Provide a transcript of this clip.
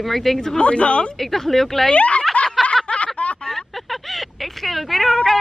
Maar ik denk het toch ook weer niet. Ik dacht Lil Kleine. Ja! Ik gil, ik weet niet of ik